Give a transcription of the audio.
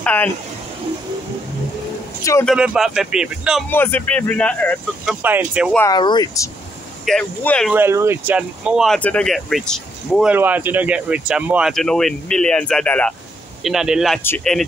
And true to be fact, mi people, no, most of the people inna earth, mi find seh waan rich. Get well, well rich, and mi want unu get rich. Mi well want unu get rich, and mi want unu win millions of dollars inna di lottery, any.